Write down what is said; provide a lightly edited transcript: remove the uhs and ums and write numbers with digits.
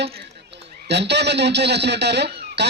ఎంతో మంది ఉద్యోగస్తులు ఉంటారు.